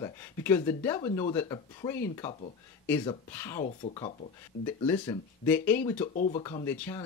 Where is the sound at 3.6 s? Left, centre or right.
Centre.